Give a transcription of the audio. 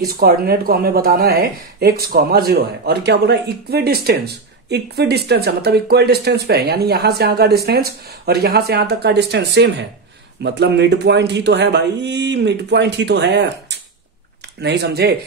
इस कोऑर्डिनेट को हमें बताना है x, 0 है। और क्या बोल रहा है, इक्विडिस्टेंस, इक्विडिस्टेंस है मतलब इक्वल डिस्टेंस पे है, यानी यहां से यहां का डिस्टेंस और यहां से यहां तक का डिस्टेंस सेम है, मतलब मिड पॉइंट ही तो है भाई, मिड पॉइंट ही तो है, नहीं समझे?